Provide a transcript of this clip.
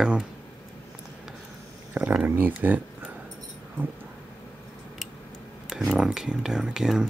Go. Got underneath it. Oh. Pin 1 came down again.